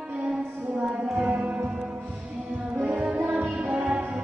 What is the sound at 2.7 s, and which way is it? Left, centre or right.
Music, right.